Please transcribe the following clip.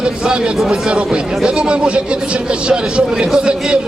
Самі, я думаю, це робити. Я думаю, може, які тут черкащари, що вони козаки.